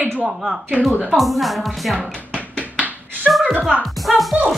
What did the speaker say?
壮了。这个肚子放松下来的话是这样的，收着的话快要爆。